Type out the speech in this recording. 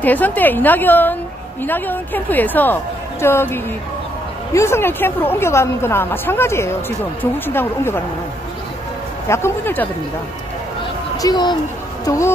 대선 때 이낙연 캠프에서 저기 윤석열 캠프로 옮겨가는 거나 마찬가지예요. 지금 조국신당으로 옮겨가는 거는 야권 분열자들입니다. 지금 조국